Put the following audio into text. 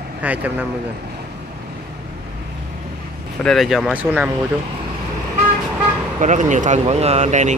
250.000. Và đây là giò mã số 5 của chú. Có rất là nhiều thân vẫn đang đi.